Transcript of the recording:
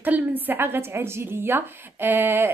قل من ساعة غتعالجي ليا.